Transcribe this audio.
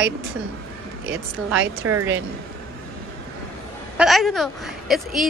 It's lighter than, but I don't know, it's